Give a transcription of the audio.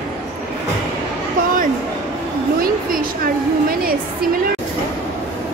Corn, glowing fish are humanist similar.